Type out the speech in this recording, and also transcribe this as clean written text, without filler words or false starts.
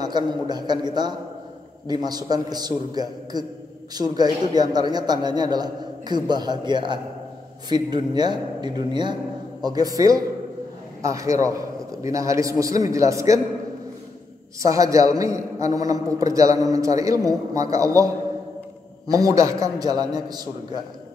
Akan memudahkan kita dimasukkan ke surga. Ke surga itu diantaranya tandanya adalah kebahagiaan. Fid dunya, di dunia, oke, fil akhirah. Gitu. Dina hadis Muslim dijelaskan saha jalmi anu menempuh perjalanan mencari ilmu, maka Allah memudahkan jalannya ke surga.